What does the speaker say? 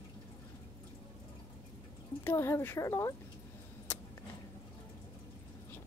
Don't have a shirt on.